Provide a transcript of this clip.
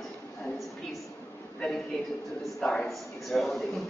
And it's a piece dedicated to the stars exploding.